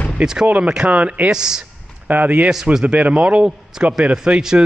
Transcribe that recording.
It's called a Macan S. The S was the better model. It's got better features.